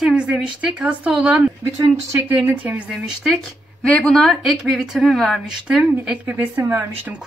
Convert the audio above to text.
Temizlemiştik. Hasta olan bütün çiçeklerini temizlemiştik. Ve buna ek bir vitamin vermiştim. Ek bir besin vermiştim.